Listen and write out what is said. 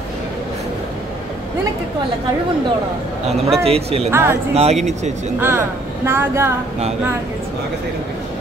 നിനക്കൊക്കെ വല്ല കഴിവുണ്ടോടാ? നമ്മുടെ ചേച്ചിയല്ലേ, നാഗിനി ചേച്ചി. നാഗ.